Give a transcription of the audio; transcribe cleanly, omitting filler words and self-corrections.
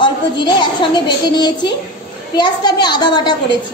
অল্প জিরে একসঙ্গে বেটে নিয়েছি। পেঁয়াজটা আমি আদা বাটা করেছি।